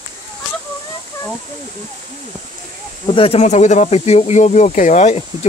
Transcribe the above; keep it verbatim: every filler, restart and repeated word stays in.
Ahorita le echamos agüita, papi. You, you'll be okay, alright?